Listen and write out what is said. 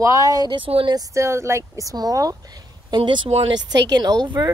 Why this one is still like small and this one is taken over?